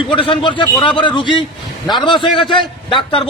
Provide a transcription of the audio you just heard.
Deportation করছে, করার পরে রুগী নার্ভাস হয়ে গেছে, ডাক্তার।